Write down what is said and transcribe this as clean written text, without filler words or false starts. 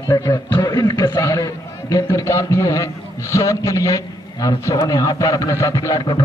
Throw in के सहारे गेंद को निकाल दिए हैं जोन के लिए और जोन यहाँ पर अपने साथी खिलाड़ी को।